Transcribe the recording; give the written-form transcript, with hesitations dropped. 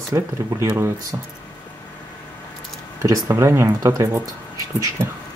След регулируется переставлением вот этой вот штучки.